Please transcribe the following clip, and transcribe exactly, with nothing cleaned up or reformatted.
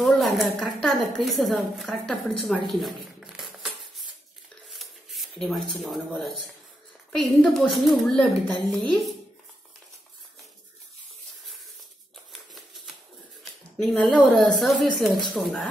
Role அந்த கரெக்டாக அந்த க்ரீஸை கரெக்டாக பிடிச்சி மடிக்கணும். அப்படி இப்படி மடிச்சிடணும் ஒன்று போல வச்சு. இப்போ இந்த போர்ஷனையும் உள்ளே இப்படி தள்ளி நீங்கள் நல்ல ஒரு சர்ஃபேஸில் வச்சுக்கோங்க.